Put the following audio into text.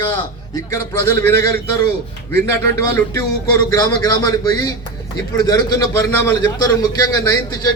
ఇక్కడ ప్రజలు వినగలుగుతారు. విన్నటువంటి వాళ్ళు ఉట్టి ఊకోరు, గ్రామ గ్రామానికి పోయి ఇప్పుడు జరుగుతున్న పరిణామాలు చెప్తారు. ముఖ్యంగా 9th.